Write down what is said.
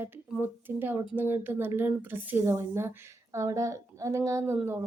മുത്തിന്റെ അവിടെ നിന്ന് ഇങ്ങോട്ട് നല്ലോണം പ്രസ് ചെയ്താൽ മതി. എന്നാൽ അവിടെ അനങ്ങാതെ നിന്നോളും.